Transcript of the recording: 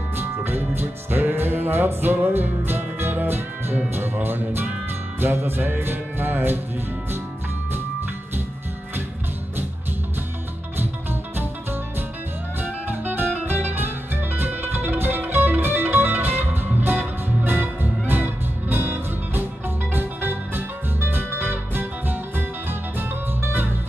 So baby, quit staying out so late. Gotta get up every morning just to say goodnight to you.